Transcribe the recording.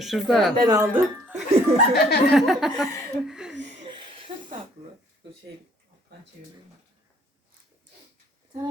Şurada. Ben aldım. Çok tatlı. Dur şey alttan çevireyim.